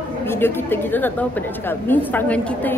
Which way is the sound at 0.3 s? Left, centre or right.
Centre.